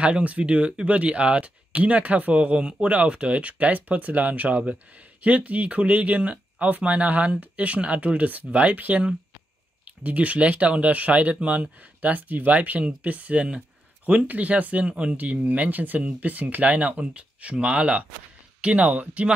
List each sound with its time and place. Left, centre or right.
0.0 s speech: right
10.0 s speech: right